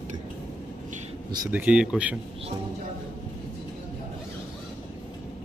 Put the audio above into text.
जैसे देखिए ये क्वेश्चन सही।